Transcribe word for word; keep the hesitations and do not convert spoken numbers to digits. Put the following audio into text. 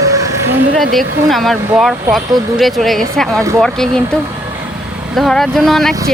বন্ধুরা দেখুন আমার বর কত দূরে চলে গেছে। আমার বরকে কিন্তু ধরার জন্য অনেক।